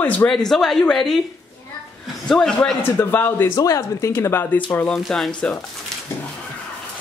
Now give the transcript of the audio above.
Is ready. Zoe, are you ready? Yeah. Zoe is ready to devour this. Zoe has been thinking about this for a long time, so.